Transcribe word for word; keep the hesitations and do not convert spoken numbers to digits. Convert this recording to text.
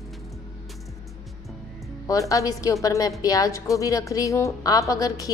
और अब इसके ऊपर मैं प्याज को भी रख रही हूँ। आप अगर खीरा